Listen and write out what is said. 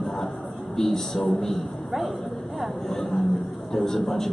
Not be so me. Right, yeah. And there was a bunch of